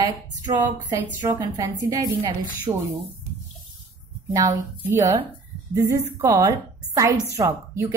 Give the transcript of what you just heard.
Backstroke, side stroke and fancy diving I will show you. Now here, this is called side stroke. You